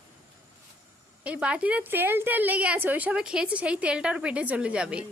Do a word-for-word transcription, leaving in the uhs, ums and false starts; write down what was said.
এই বাটিতে তেল তেল লেগে আছে, ওইসবে খেয়েছি, সেই তেলটার পেটে চলে যাবে।